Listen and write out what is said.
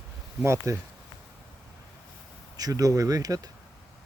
Мати чудовий вигляд.